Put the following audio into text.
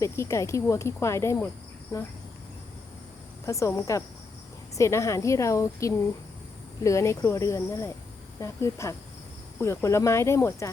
เป็ดขี้ไก่ขี้วัวขี้ควายได้หมดเนาะ ผสมกับ เศษอาหารที่เรากิน เหลือในครัวเรือนนั่นแหละนะพืชผัก เปลือกผลไม้ได้หมดจ้ะ